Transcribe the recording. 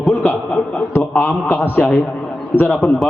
बबूल का तो आम कहाँ से आए? जर आपण.